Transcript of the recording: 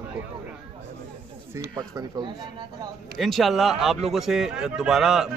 See Pakistani films. इंशाअल्लाह आप लोगों से दोबारा।